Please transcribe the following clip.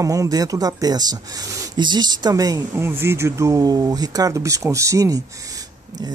Mão dentro da peça. Existe também um vídeo do Ricardo Bisconcini,